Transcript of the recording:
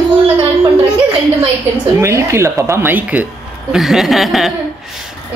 போன்ல கனெக்ட் பண்றதுக்கு ரெண்டு மைக்குன்னு சொல்லி. மில்க் இல்ல பாப்பா, மைக்கு.